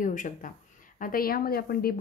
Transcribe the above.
घेऊ शकता. आता यामध्ये आपण डीप.